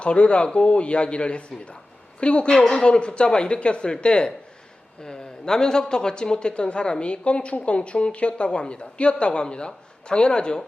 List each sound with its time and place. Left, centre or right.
0.0 s speech: left